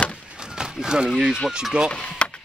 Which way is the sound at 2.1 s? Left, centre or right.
Left.